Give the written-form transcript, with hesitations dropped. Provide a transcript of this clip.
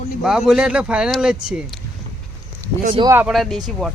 બા બોલે એટલે ફાઇનલ જ છે. તો જો આપણા દેશી.